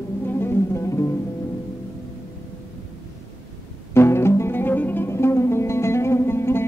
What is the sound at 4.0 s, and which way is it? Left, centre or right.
Music, left.